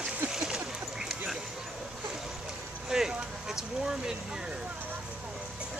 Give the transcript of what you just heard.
Hey, it's warm in here.